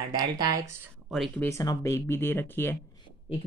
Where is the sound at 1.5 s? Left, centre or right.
Centre.